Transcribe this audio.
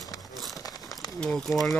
What's going